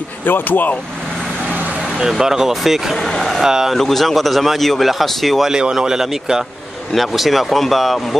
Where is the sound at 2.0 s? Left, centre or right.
Centre.